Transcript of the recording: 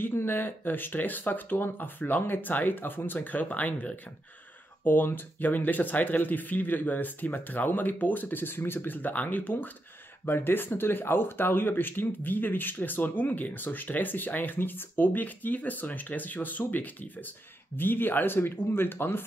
Verschiedene Stressfaktoren auf lange Zeit auf unseren Körper einwirken. Und ich habe in letzter Zeit relativ viel wieder über das Thema Trauma gepostet. Das ist für mich so ein bisschen der Angelpunkt, weil das natürlich auch darüber bestimmt, wie wir mit Stressoren umgehen. So, Stress ist eigentlich nichts Objektives, sondern Stress ist was Subjektives. Wie wir also mit Umweltanforderungen